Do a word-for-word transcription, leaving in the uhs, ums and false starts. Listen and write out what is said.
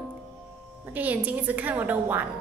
那个眼睛一直看我的碗。